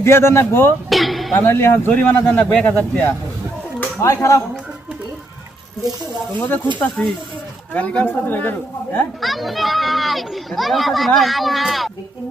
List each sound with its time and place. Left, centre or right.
0.0 s speech: left
0.9 s a sound: centre
1.4 s a man's voice: left
1.9 s speech: left
4.0 s speech: left
6.4 s speech: left
9.2 s a child's voice: centre